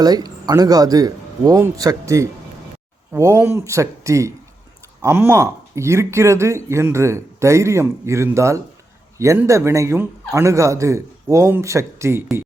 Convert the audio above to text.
அணுகாது. ஓம் சக்தி. ஓம் சக்தி. அம்மா இருக்கிறது என்று தைரியம் இருந்தால் எந்த வினையும் அணுகாது. ஓம் சக்தி.